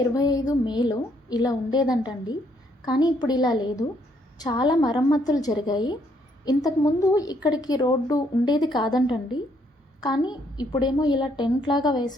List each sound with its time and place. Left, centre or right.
0.1 s a woman's voice: centre